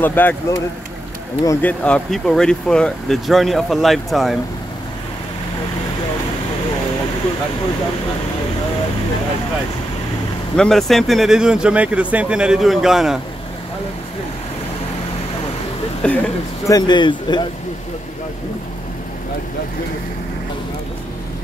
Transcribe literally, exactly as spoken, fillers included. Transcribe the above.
The bags loaded, and we're gonna get our people ready for the journey of a lifetime. Remember the same thing that they do in Jamaica, the same thing that they do in Ghana. Ten days. That's good. That's good. That's, that's beautiful.